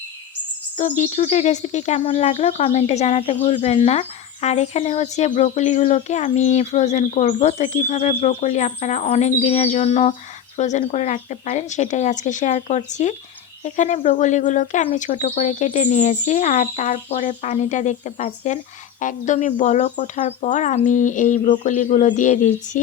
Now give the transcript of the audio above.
তো বিটরুটের রেসিপি কেমন লাগলো কমেন্টে জানাতে ভুলবেন না। আর এখানে হচ্ছে ব্রোকলিগুলোকে আমি ফ্রোজেন করব। তো কিভাবে ব্রোকলি আপনারা অনেক দিনের জন্য ফ্রোজেন করে রাখতে পারেন সেটাই আজকে শেয়ার করছি। এখানে ব্রোকলিগুলোকে আমি ছোট করে কেটে নিয়েছি, আর তারপরে পানিটা দেখতে পাচ্ছেন একদমই বলক ওঠার পর আমি এই ব্রোকলিগুলো দিয়ে দিচ্ছি।